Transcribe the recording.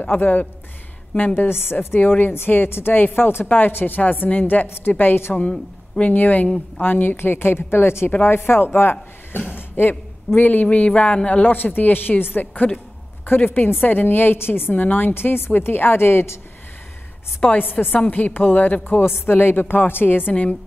Other members of the audience here today felt about it as an in-depth debate on renewing our nuclear capability, but I felt that it really reran a lot of the issues that could have been said in the 80s and the 90s, with the added spice for some people that, of course, the Labour Party is an